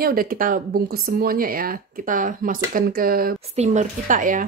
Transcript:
Ini udah kita bungkus semuanya ya. Kita masukkan ke steamer kita ya.